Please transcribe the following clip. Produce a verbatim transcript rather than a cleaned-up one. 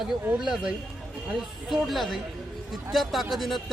मागे ओढल्या जाईल आणि सोडल्या जाईल तितक्या ताकदीनं.